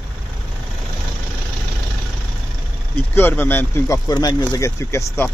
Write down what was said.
Így körbe mentünk, akkor megnézegetjük ezt a